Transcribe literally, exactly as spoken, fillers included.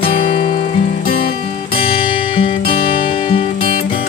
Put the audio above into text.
(no speech)